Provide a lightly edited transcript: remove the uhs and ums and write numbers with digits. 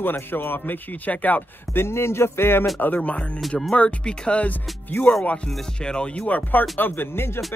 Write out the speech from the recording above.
Want to show off, make sure you check out the Ninja Fam and other Modern Ninja merch, because if you are watching this channel, you are part of the Ninja Fam.